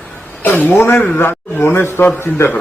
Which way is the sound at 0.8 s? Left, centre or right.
Left.